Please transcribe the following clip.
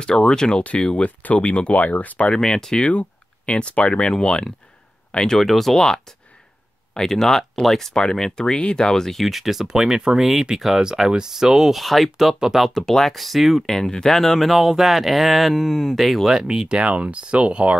Original two with Tobey Maguire, Spider-Man 2 and Spider-Man 1. I enjoyed those a lot. I did not like Spider-Man 3. That was a huge disappointment for me because I was so hyped up about the black suit and Venom and all that, and they let me down so hard.